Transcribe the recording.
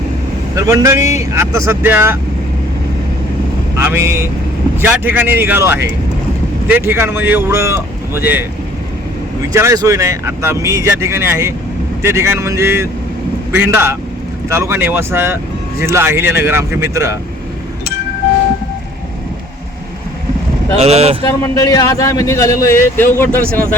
तर मंडळी, आता सध्या आम्ही ज्या ठिकाणी निघालो आहे ते ठिकाण म्हणजे एवढं म्हणजे विचारायची सोय नाही. आता मी ज्या ठिकाणी आहे ते ठिकाण म्हणजे भेंडा, तालुका नेवासा, जिल्हा अहिल्यानगर. आमचे मित्र. तर नमस्कार मंडळी, आज आम्ही निघालेलो आहे देवगड दर्शनासाठी.